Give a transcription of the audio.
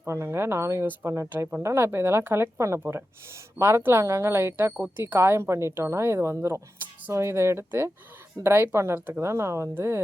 பண்ணுங்கள். நானும் யூஸ் பண்ண ட்ரை பண்ணுறேன். நான் இப்போ இதெல்லாம் கலெக்ட் பண்ண போகிறேன். மரத்தில் அங்கங்கே லைட்டாக கொத்தி காயம் பண்ணிட்டோன்னா இது வந்துடும். ஸோ இதை எடுத்து ட்ரை பண்ணுறதுக்கு தான் நான் வந்து.